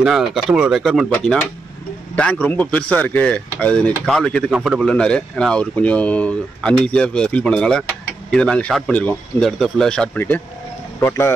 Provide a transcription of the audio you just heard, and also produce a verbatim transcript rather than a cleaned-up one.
ஏன்னா கஸ்டமரோட ரெக்குயர்மெண்ட் பார்த்தீங்கன்னா டேங்க் ரொம்ப பெருசாக இருக்குது, அது எனக்கு கால் வைக்கிறதுக்கு கம்ஃபர்டபுள்னாரு. ஏன்னா அவர் கொஞ்சம் அன்ஈஸியாக ஃபீல் பண்ணதுனால இதை நாங்கள் ஷார்ட் பண்ணியிருக்கோம். இந்த இடத்த ஃபுல்லாக ஷார்ட் பண்ணிவிட்டு டோட்டலாக.